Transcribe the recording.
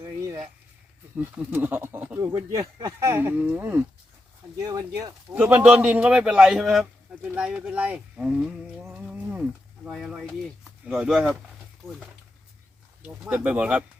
นี่แหละ ลูกมันเยอะ อืม มันเยอะมันเยอะ คือมันโดนดินก็ไม่เป็นไรใช่ไหมครับ ไม่เป็นไรไม่เป็นไร อืม อร่อยอร่อยดี อร่อยด้วยครับ คุณดกมาก เต็มไปหมดครับ